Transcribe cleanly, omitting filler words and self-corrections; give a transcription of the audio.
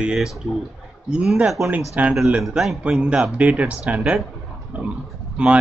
AS 2. இந்த accounting ஸ்டாண்டர்ட்லேருந்து தான் இப்போ இந்த அப்டேட்டட் ஸ்டாண்டர்ட்.